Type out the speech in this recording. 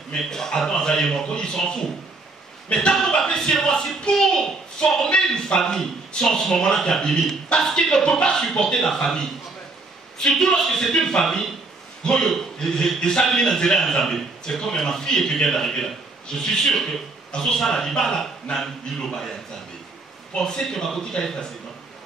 Mais Adam aza ye moko, il s'en fout. Mais ntango bapesi ye mwasi pour former une famille, c'est en ce moment-là qu'il abimi, parce qu'il ne peut pas supporter la famille, surtout lorsque c'est une famille oyo esalemi na nzela ya Nzambe. C'est comme ma fille qui vient d'arriver là, je suis sûr que azosala libala na liloba ya Nzambe. Pensez que bakotika ye facilement.